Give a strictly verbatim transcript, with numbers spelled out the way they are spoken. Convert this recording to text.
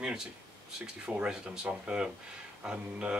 Community, sixty-four residents on Herm, and uh,